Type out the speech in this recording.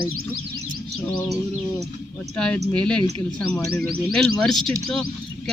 ಇತ್ತು. ಸೊ ಅವರು ಒತ್ತಾಯದ ಮೇಲೆ ಈ ಕೆಲಸ ಮಾಡಿರೋದು. ಎಲ್ಲೆಲ್ಲಿ ವರ್ಸ್ಟ್ ಇತ್ತು.